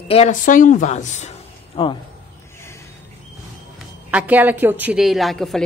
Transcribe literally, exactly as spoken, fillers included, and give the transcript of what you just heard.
Ela só em um vaso, ó. Aquela que eu tirei lá, que eu falei.